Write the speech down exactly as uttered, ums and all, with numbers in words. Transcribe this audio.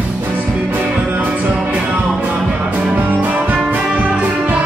Speaking when I'm talking on my body.